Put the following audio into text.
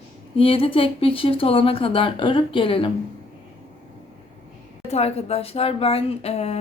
7 tek bir çift olana kadar örüp gelelim. Evet arkadaşlar, ben